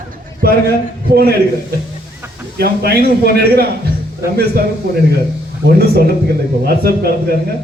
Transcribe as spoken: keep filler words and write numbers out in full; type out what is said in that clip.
பாருங்க, போன் எடுக்கிறேன். என் பையனும் போன் எடுக்கிறான், ரமேஷ் சாரும் போன் எடுக்கிறார். ஒன்றும் சொல்றதுக்கு இல்லை. இப்போ வாட்ஸ்அப் காலத்துக்காரங்க.